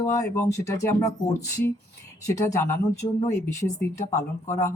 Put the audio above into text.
এবং সেটা যে আমরা করছি সেটা জানানোর জন্য এই বিশেষ দিনটা পালন করা।